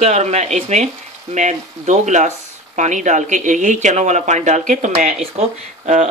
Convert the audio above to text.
और मैं इसमें 2 गिलास पानी डाल के, यही चनों वाला पानी डाल के तो मैं इसको।